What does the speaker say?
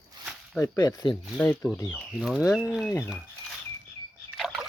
ได้ 8 เซน ได้ตัวเดียวพี่น้องเอ้ยนะ